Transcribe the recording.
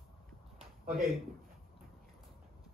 Okay.